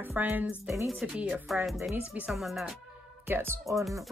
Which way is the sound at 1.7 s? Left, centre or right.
Centre.